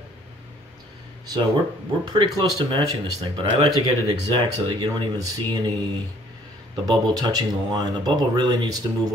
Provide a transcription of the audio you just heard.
So we're pretty close to matching this thing, but I like to get it exact so that you don't even see any the bubble touching the line. The bubble really needs to move.